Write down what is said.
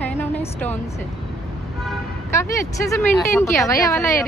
है इन्होंने स्टोन से काफ़ी अच्छे से मेंटेन किया भाई ये वाला एरिया।